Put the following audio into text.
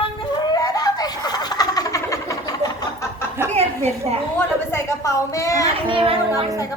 เกลียดเบ็ดแหละ โอ้เราไปใส่กระเป๋าแม่ เราไปใส่กระ